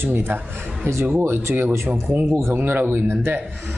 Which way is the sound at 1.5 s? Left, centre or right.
Right.